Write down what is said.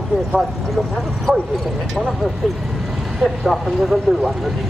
Here twice, she looked, has a toilet in it. One of the seats lifts up and there's a loo underneath.